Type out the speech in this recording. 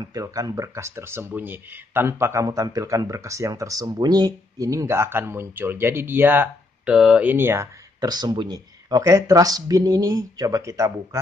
Tampilkan berkas tersembunyi. Tanpa kamu tampilkan berkas yang tersembunyi, ini nggak akan muncul. Jadi dia ini ya, tersembunyi. Oke, Trustbin ini coba kita buka.